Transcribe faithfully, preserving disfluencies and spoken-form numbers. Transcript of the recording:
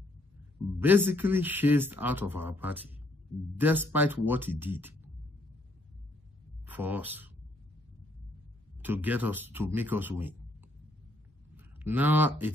Basically chased out of our party, despite what he did for us to get us, to make us win. Now it